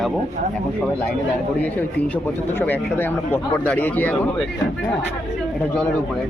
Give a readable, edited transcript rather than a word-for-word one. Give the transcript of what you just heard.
যাবো এখন সবাই লাইনে দাঁড় করিয়েছে, ওই 375 সব একসাথে আমরা পটপট দাঁড়িয়েছি এখন। হ্যাঁ, এটা জলের উপরে।